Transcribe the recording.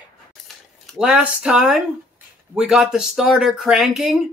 Last time, we got the starter cranking.